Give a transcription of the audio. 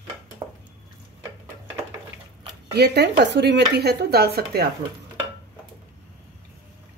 ये टाइम कसूरी मेथी है तो डाल सकते हैं आप लोग।